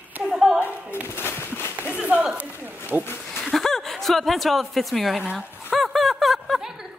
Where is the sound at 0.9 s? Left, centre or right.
Left.